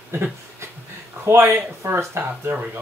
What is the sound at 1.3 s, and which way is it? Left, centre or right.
Speech, right.